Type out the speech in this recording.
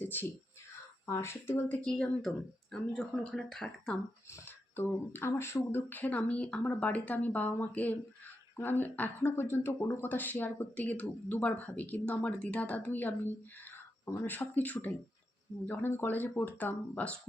এসেছি। আর সত্যি বলতে কী জানো তো, আমি যখন ওখানে থাকতাম, তো আমার সুখ দুঃখের আমি আমার বাড়িতে আমি বাবা মাকে আমি এখনও পর্যন্ত কোনো কথা শেয়ার করতে গিয়ে দুবার ভাবি, কিন্তু আমার দিদা দাদুই আমি মানে সব কিছুটাই। যখন আমি কলেজে পড়তাম বা।